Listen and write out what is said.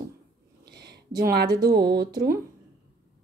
De um lado e do outro.